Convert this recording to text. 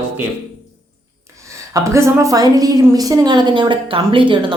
Okay, അപ്പോൾ നമ്മൾ finally ഈ മിഷനുകളൊക്കെ ഞാൻ ഇവിടെ കംപ്ലീറ്റ് ചെയ്തിട്ടുണ്ട്.